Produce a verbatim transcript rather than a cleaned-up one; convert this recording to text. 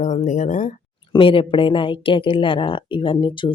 ఉంది కదా. మీరు ఎప్పుడైనా ఐకియాకి వెళ్ళారా? ఇవన్నీ చూ.